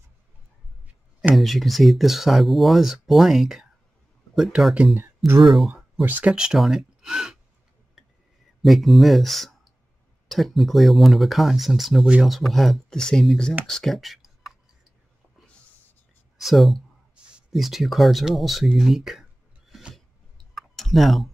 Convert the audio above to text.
And as you can see, this side was blank, but Darkyn drew or sketched on it, making this technically a one-of-a-kind since nobody else will have the same exact sketch. So these two cards are also unique. Now,